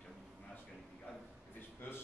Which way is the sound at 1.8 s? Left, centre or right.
Left.